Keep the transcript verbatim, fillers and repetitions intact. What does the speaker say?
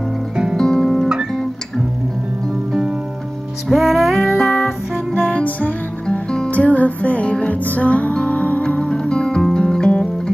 Spinning, laughing, dancing to her favorite song.